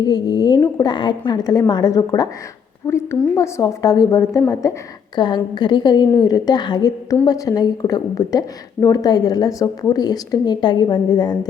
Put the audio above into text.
ಏನು ಕೂಡ ಆ್ಯಡ್ ಮಾಡ್ದಲೇ ಮಾಡಿದ್ರು ಕೂಡ ಪೂರಿ ತುಂಬ ಸಾಫ್ಟಾಗಿ ಬರುತ್ತೆ ಮತ್ತು ಗರಿ ಗರಿನೂ ಇರುತ್ತೆ, ಹಾಗೆ ತುಂಬ ಚೆನ್ನಾಗಿ ಕೂಡ ಉಬ್ಬುತ್ತೆ. ನೋಡ್ತಾ ಇದ್ದೀರಲ್ಲ, ಸೊ ಪೂರಿ ಎಷ್ಟು ನೀಟಾಗಿ ಬಂದಿದೆ ಅಂತ.